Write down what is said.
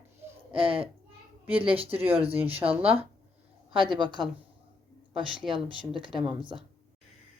birleştiriyoruz inşallah. Hadi bakalım. Başlayalım şimdi kremamıza.